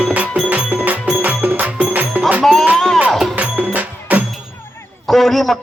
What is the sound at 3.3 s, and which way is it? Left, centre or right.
Music, right.